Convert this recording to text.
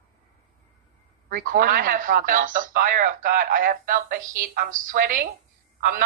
I Recording in have felt the progress. fire of God. I have felt the heat. I'm sweating. I'm not.